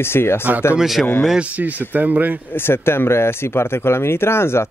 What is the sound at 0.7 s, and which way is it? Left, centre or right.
Speech, centre.